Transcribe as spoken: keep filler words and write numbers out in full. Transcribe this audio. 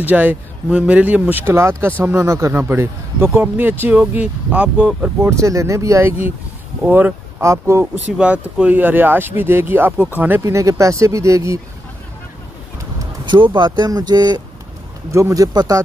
जाए, मेरे लिए मुश्किलात का सामना ना करना पड़े। तो कंपनी अच्छी होगी, आपको एयरपोर्ट से लेने भी आएगी और आपको उसी बात कोई रिहाइश भी देगी, आपको खाने पीने के पैसे भी देगी। जो बातें मुझे जो मुझे पता।